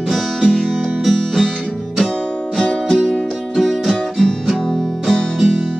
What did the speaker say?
(no speech)